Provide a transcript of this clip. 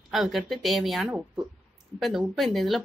அதுக்கடுத்து தேவையான உப்பு. இப்போ இந்த உப்பை இந்த இதில்.